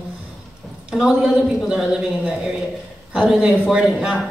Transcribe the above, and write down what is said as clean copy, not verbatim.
And all the other people that are living in that area, how do they afford it now?